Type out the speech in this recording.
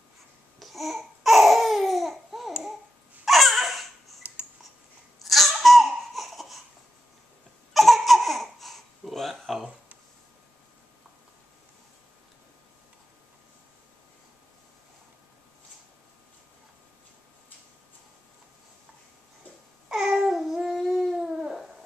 Wow.